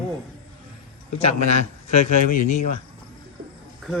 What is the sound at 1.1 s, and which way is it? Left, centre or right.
A man's voice, left.